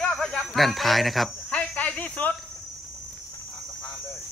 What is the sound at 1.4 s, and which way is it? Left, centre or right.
Snake, centre.